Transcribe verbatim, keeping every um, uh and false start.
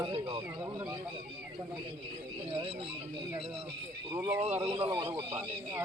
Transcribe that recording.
రోడ్ల అరగుండాల వడగొట్టాలి.